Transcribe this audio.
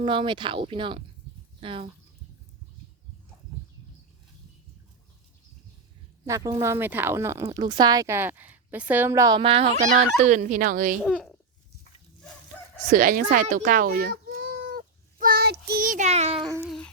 น้องไม่เถาพี่น้อง เอา ลักลงนอนไม่เถาเนาะลูกชายก็ไปเสริมหล่อมาเขาก็นอนตื่นพี่น้องเอ้ย เสือยังใส่ตัวเก่าอยู่ ปจีดา